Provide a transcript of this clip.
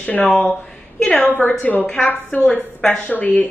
You know, Vertuo capsule, especially